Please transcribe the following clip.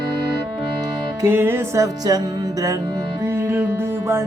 கேசவ் சந்திரன் வீழ்ந்து.